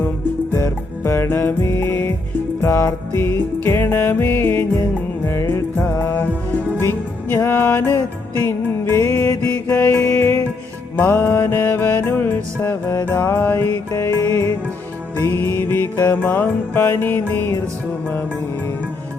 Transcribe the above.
ദർപ്പണമേ, പ്രാർത്ഥിക്കണമേ ഞങ്ങൾക്കായി. വിജ്ഞാനത്തിൻ വേദികയെ, മാനവനുത്സവദായികയെ, ദൈവികമാം പനിനീർ സുമമേ.